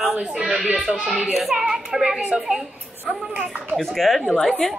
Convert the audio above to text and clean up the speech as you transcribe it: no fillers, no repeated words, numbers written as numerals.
I only see her via social media. Her baby's so cute. It's good? You like it?